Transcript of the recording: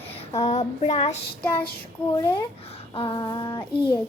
Brush টাশ করে ইয়ে।